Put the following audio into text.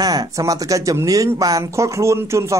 សមត្ថកិច្ចជំនាញបានឃាត់ខ្លួនជនស